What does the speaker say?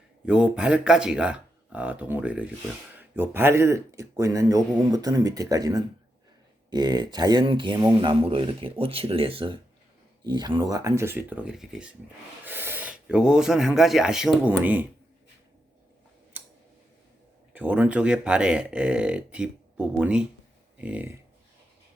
요 발까지가 동으로 이루어지고요. 요 발을 잇고 있는 요 부분부터는 밑에까지는 자연 계목나무로 이렇게 오칠을 해서 이 향로가 앉을 수 있도록 이렇게 되어 있습니다. 요것은 한 가지 아쉬운 부분이 저 오른쪽에 발의 뒷부분이